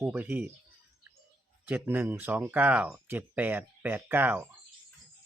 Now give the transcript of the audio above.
คู่ไปที่ 71 29 78 89